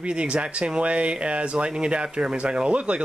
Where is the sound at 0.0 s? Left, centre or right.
Right.